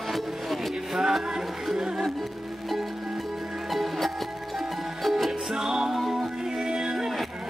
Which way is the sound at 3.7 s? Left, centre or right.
Centre.